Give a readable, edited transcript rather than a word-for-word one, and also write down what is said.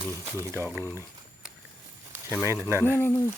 นี่ดอกหนึ่งนี่ ใช่ไหมนั่นน่ะ นี่นี่นี่